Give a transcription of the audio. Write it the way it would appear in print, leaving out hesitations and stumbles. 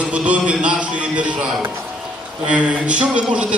Розбудові нашої держави. Що ви можете